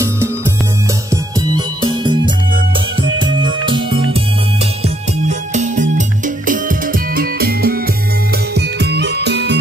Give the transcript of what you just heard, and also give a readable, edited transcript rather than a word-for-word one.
(no speech)